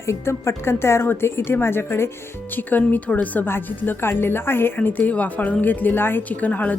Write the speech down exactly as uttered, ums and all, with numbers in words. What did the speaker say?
एकदम पटकन तयार होते. इथे माझ्याकडे चिकन मी थोडंसं भाजीतलं काढलेलं आहे आणि ते वाफाळून घेतलेलं आहे चिकन हळद.